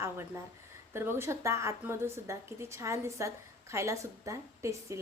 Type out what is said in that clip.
आवडणार. तर बघू शकता आतमधून सुद्धा किती छान दिसतात, खायलासुद्धा टेस्टी.